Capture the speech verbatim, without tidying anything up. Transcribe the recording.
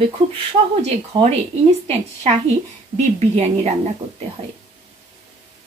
খুব সহজে ঘরে ইনস্ট্যান্ট শাহি বিফ বিরিয়ানি রান্না করতে হয়।